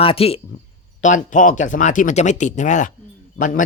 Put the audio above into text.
ธิ ตอนพอออกจากสมาธิมันจะไม่ติดใช่ไหมล่ะมัน